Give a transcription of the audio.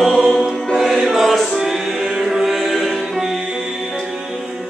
May my spirit yield.